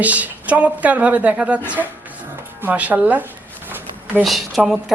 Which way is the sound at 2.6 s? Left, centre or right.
Centre.